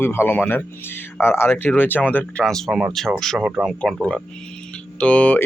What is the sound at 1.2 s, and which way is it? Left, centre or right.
Speech, left.